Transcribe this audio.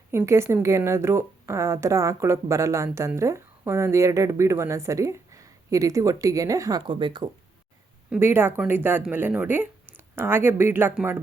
In case ನಿಮ್ಗೆ ಏನಾದರೂ ಆ ಥರ ಹಾಕ್ಕೊಳ್ಳೋಕೆ ಬರಲ್ಲ ಅಂತಂದರೆ ಒಂದೊಂದು ಎರಡೆರಡು ಬೀಡ್ ಒಂದೊಂದು ಸರಿ ಈ ರೀತಿ ಒಟ್ಟಿಗೆ ಹಾಕೋಬೇಕು. ಬೀಡ್ ಹಾಕ್ಕೊಂಡಿದ್ದಾದಮೇಲೆ ನೋಡಿ, ಹಾಗೆ ಬೀಡ್ ಲಾಕ್.